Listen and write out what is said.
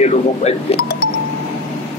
लोगों को।